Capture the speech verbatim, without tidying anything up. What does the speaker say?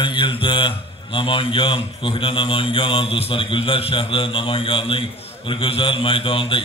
Yilda Namangan, ko'hna Namangan, aziz do'stlar, gullar shahri Namanganning bir go'zal maydonida.